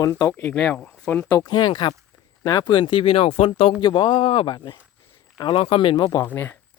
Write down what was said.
ฝนตกอีกแล้ว ฝนตกแห้งครับนะพื้นที่พี่น้องฝนตกอยู่บ่บัดนี้ เอาลองคอมเมนต์มาบอกเนี่ย